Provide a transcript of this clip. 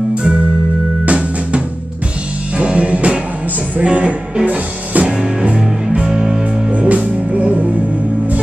Come glass of fair, blow.